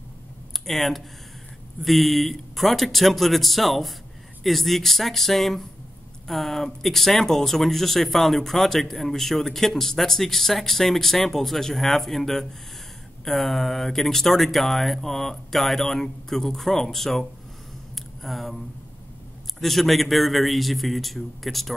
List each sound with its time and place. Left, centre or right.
0.5 s speech: centre
17.9 s a sound: centre
19.6 s speech: centre